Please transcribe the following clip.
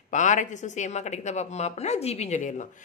இப்போ ஆர்ஹெச்எஸும் சேமாக கிடைக்குதா பார்ப்போமா அப்படின்னா ஜிபின்னு சொல்லிடலாம்.